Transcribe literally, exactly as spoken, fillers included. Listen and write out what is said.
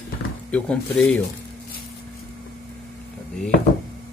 Eu comprei, ó. Cadê?